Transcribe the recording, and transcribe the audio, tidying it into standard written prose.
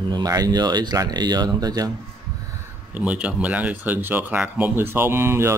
ម៉ែយកអីស្លាញ់អីយកហ្នឹងទៅចឹងគេមើលចុះមើលឡើងគេឃើញខ្យល់ខ្លាឃ្មុំគេសុំយក។